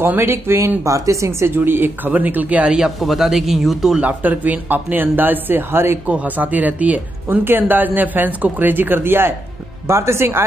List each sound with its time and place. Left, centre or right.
0.0 s speech: right
0.8 s a woman's voice: right
1.5 s speech: right
2.7 s speech: centre
4.0 s speech: right
6.0 s speech: right